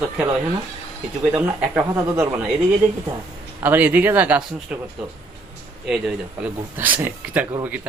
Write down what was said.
তো খেলা হয় না, কিছু কইতাম না, একটা পাতা তো ধরবো না, এদিকে এদিকে তা আবার এদিকে যা গাছ নষ্ট করতো। এই যে, খালি ঘুরতেছে, কিতা করবো কিতা।